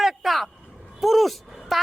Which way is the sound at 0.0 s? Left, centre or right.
Centre.